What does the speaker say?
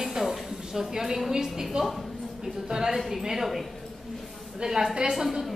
Sociolingüístico y tutora de primero B. Entonces, las tres son